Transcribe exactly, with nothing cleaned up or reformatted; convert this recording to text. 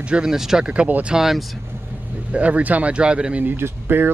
Driven this truck a couple of times. Every time I drive it, I mean, you just barely